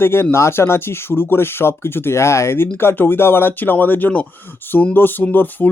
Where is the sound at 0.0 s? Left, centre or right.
Left.